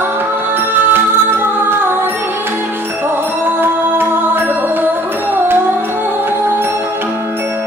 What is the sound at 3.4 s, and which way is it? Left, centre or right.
Music, right.